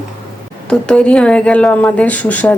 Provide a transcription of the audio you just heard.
তো তৈরি হয়ে গেল আমাদের সুস্বাদু।